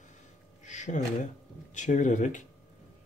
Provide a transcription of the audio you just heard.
Şöyle çevirerek.